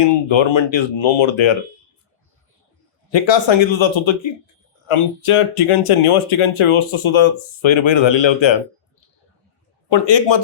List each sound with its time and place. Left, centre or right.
0.0 s speech: left
3.1 s a man's voice: left
9.9 s a man's voice: left